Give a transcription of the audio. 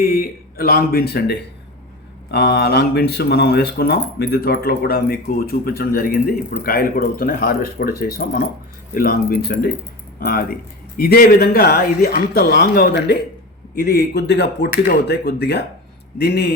Long beans అండి. Long beans మనం వేసుకున్నాం. మిద్దె తోటలో కూడా మీకు చూపించడం జరిగింది. ఇప్పుడు కాయలు కూడా అవుతున్నాయి, హార్వెస్ట్ కూడా చేసాం మనం ఈ లాంగ్ బీన్స్ అండి. అది ఇదే విధంగా ఇది అంత లాంగ్ అవదండి, ఇది కొద్దిగా పొట్టిగా అవుతాయి కొద్దిగా. దీన్ని.